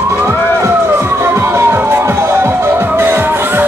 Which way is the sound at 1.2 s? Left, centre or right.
Right.